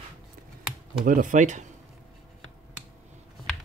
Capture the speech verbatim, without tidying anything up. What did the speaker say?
Without a fight.